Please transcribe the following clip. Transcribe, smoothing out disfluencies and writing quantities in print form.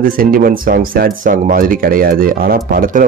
Sentiment song, chat song மாதிரி கிடையாது. ஆனால் படத்தில்